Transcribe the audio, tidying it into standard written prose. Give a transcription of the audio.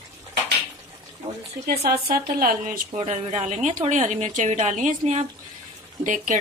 और इसी के साथ साथ लाल मिर्च पाउडर भी डालेंगे। थोड़ी हरी मिर्चें भी डाली हैं, इसलिए आप देख के।